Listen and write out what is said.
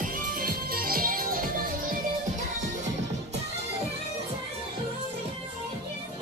(no speech)